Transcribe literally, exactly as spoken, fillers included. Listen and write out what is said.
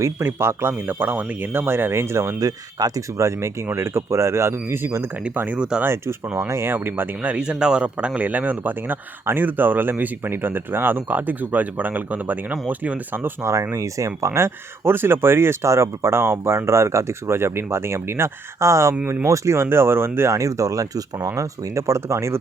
Wait பண்ணி பார்க்கலாம் இந்த படம் வந்து எந்த மாதிரியான ரேஞ்சில் வந்து கார்த்திக் சுப்புராஜ் மேக்கிங்கோட எடுக்க போகிறாரு. அதுவும் மியூசிக் வந்து கண்டிப்பாக அனிருத்தா தான் சூஸ் பண்ணுவாங்க. ஏன் அப்படின்னு பார்த்தீங்கன்னா ரீசெண்டாக வர படங்கள் எல்லாமே வந்து பார்த்தீங்கன்னா அனிருத் அவர்கள் தான் மியூசிக் பண்ணிட்டு வந்துட்டு இருக்காங்க. அதுவும் கார்த்திக் சுப்புராஜ் படங்களுக்கு வந்து பார்த்தீங்கன்னா மோஸ்ட்லி வந்து சந்தோஷ் நாராயணன் இசையமைப்பாங்க. ஒரு சில பெரிய ஸ்டார் அப்படி படம் பண்ணுறாரு கார்த்திக் சுப்புராஜ் அப்படின்னு பார்த்தீங்க அப்படின்னா மோஸ்ட்லி வந்து அவர் வந்து அனிருத் அவர்கள் தான் சூஸ் பண்ணுவாங்க. ஸோ இந்த படத்துக்கு அனிருத்.